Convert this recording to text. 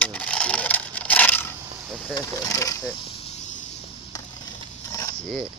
Shit. Shit.